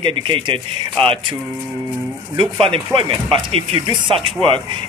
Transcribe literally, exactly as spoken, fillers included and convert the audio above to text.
Educated uh, to look for an employment. But if you do such work,